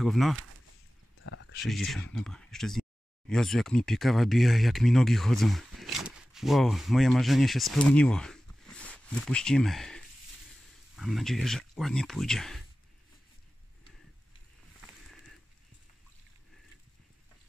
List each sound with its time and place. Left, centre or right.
0.0 s speech: centre
1.2 s a sound: left
1.6 s speech: centre